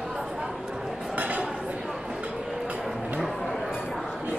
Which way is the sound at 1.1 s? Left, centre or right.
Right.